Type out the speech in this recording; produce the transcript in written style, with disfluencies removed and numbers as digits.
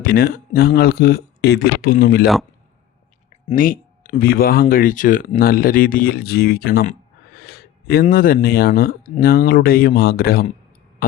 അതിന് ഞങ്ങൾക്ക് എതിർപ്പൊന്നുമില്ല. നീ വിവാഹം കഴിച്ച് നല്ല രീതിയിൽ ജീവിക്കണം എന്ന് തന്നെയാണ് ഞങ്ങളുടെയും ആഗ്രഹം.